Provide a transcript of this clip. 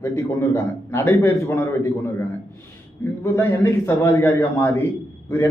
வெட்டி கொண்டு இருக்காங்க. நடைபயிற்சி போனவரை வெட்டி கொண்டு இருக்காங்க. இவரெல்லாம் என்னைக்கு சர்வாதிகாரியாக மாறி இவர்?